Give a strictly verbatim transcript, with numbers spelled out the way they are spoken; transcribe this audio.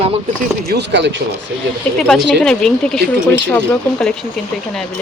আমার কাছে huge collection আছে, এই যে দেখেন, দেখতে পাচ্ছেন এখানে রিং থেকে শুরু করে সব রকম কালেকশন কিন্তু এখানে।